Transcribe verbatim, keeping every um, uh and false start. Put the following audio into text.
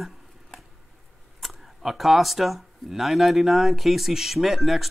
Acosta, nine ninety-nine. Casey Schmitt, next.